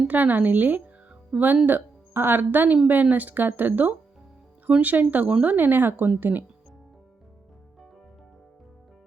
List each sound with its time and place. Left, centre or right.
0.1 s speech: right
1.3 s speech: centre
1.6 s speech: right